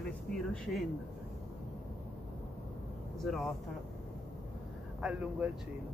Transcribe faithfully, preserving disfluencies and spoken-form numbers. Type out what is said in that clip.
Respiro, scendo, srotolo, allungo al cielo.